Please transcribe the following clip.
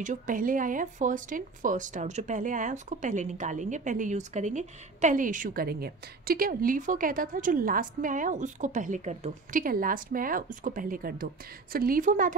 जो पहले आया first in first out, जो पहले आया उसको पहले निकालेंगे, पहले यूज़ करेंगे, पहले इशू करेंगे, ठीक है। लीफो कहता था जो लास्ट में आया उसको पहले कर दो, ठीक है, लास्ट में आया उसको पहले कर दो। सो लीफो मेथड।